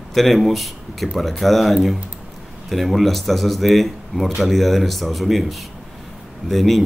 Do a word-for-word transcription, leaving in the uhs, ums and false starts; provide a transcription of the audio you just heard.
Tenemos que para cada año tenemos las tasas de mortalidad en Estados Unidos de niños.